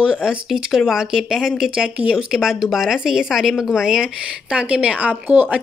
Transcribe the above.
Stitch करवा के पहन के चेक किए, उसके बाद दोबारा से ये सारे मंगवाए हैं ताकि मैं आपको।